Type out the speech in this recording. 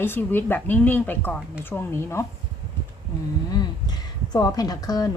ชีวิตแบบนิ่ง ๆ ไปก่อนในช่วงนี้เนาะFour Pentacle.